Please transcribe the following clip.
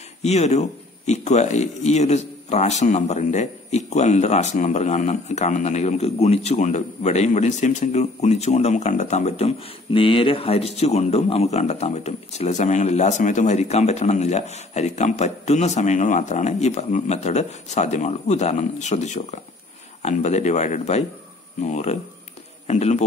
ഈ ഒരു റാഷണൽ നമ്പറിന്റെ equivalent rational number കാണുന്നുണ്ടെങ്കിൽ നമുക്ക് ഗുണിച്ചുകൊണ്ട് ഇവിടെയും ഇവിടെയും സെയിം സംഖ്യ ഗുണിച്ചുകൊണ്ട് നമുക്ക് കണ്ടെത്താൻ പറ്റും, നേരെ ഹരിച്ചുകൊണ്ടും നമുക്ക് കണ്ടെത്താൻ പറ്റും. ചില സമയങ്ങളിൽ എല്ലാ സമയത്തും ഹരിക്കാൻ പറ്റണമെന്നില്ല, ഹരിക്കാൻ പറ്റുന്ന സമയങ്ങൾ മാത്രമാണ് ഈ മെത്തേഡ് സാധ്യമായുള്ളൂ. ഉദാഹരണം ശ്രദ്ധിച്ചു നോക്കാം. 50 ഡിവൈഡഡ് ബൈ 100, രണ്ടിലും.